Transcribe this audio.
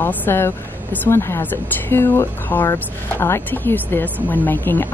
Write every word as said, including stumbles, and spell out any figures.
Also, this one has two carbs. I like to use this when making